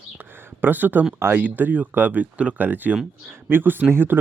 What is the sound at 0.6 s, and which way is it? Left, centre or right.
Speech, right.